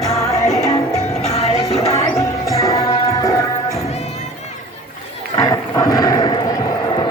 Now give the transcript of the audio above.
पाळणा बाळ शिवाजीचा.